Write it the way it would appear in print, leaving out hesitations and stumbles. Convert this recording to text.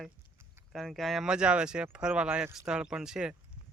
કારણ કે અહીંયા મજા આવે છે, ફરવા લાયક સ્થળ પણ છે.